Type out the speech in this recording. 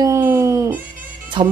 전.